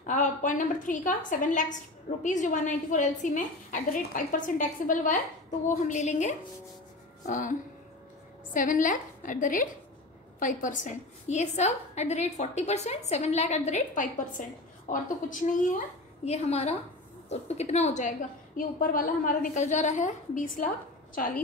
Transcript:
Point number 3 का 7 lakh rupees जो 194 LC में at the rate 5% taxable हुआ है, तो वो हम ले लेंगे 7 lakh at the rate 5%। ये सब at the rate 40%, 7 lakh at the rate 5%, और तो कुछ नहीं है। ये हमारा तो कितना हो जाएगा, ये ऊपर वाला हमारा निकल जा रहा है 20,40।